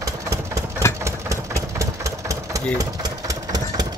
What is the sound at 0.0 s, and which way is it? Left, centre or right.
Engine, right.